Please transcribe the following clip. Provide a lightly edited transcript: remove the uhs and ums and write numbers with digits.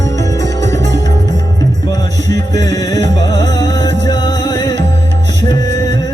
বাঁশিতে বাজায় সে।